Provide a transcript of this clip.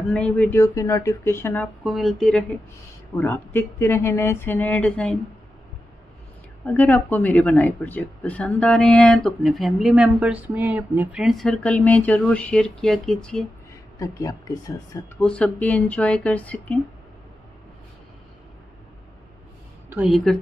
नई वीडियो की नोटिफिकेशन आपको मिलती रहे और आप देखते रहें नए से नए डिज़ाइन। अगर आपको मेरे बनाए प्रोजेक्ट पसंद आ रहे हैं तो अपने फैमिली मेम्बर्स में, अपने फ्रेंड सर्कल में ज़रूर शेयर किया कीजिए, ताकि आपके साथ साथ वो सब भी एंजॉय कर सकें। तो आइए करते।